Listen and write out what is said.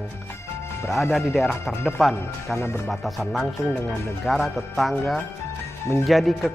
Berada di daerah terdepan karena berbatasan langsung dengan negara tetangga menjadi.